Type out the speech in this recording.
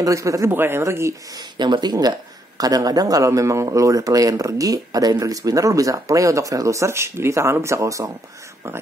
Energy spinner ini bukan energi yang berarti nggak. Kadang-kadang kalau memang lo udah play energi, ada energi spinner, lo bisa play untuk value search, jadi tangan lo bisa kosong. Makanya.